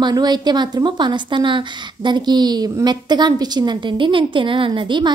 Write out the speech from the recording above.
మను అయితే మాత్రము పనస్తాన దానికి మెత్తగా అనిపించింది అంటండి, నేను తినను అన్నది.